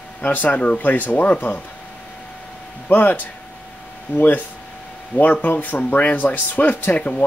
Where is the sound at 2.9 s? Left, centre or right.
Left.